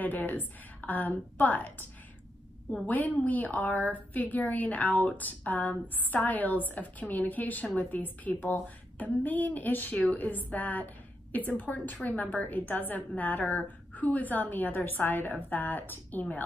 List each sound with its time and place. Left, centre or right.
0.0 s a woman's voice: left
2.9 s a woman's voice: left